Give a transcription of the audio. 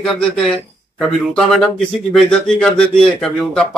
कर देते हैं, कभी रूता मैडम किसी की बेइज्जती कर देती है, कभी उनका।